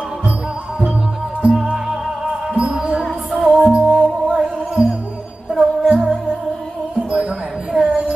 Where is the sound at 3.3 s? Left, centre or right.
Centre.